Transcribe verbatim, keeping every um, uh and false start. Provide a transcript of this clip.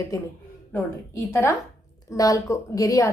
ಹೇಳ್ತೀನಿ ನೋಡ್ರಿ. ಈ ಥರ ನಾಲ್ಕು ಗೆರಿ.